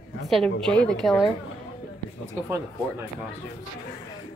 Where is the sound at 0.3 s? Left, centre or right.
Centre.